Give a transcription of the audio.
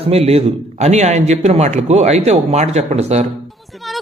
లేదు అని ఆయన చెప్పిన మాటలకు అయితే ఒక మాట చెప్పండి సార్.